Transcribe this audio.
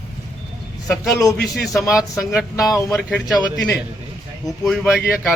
सकल ओबीसी समाज संघटना उमरखेडच्या वतीने उपविभागीय.